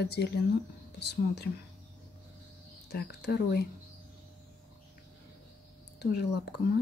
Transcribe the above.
Отделе, ну, посмотрим. Так, второй. Тоже лапка.